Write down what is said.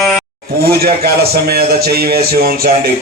పూజ కలస మీద చెయ్యి వేసి ఉంచండి.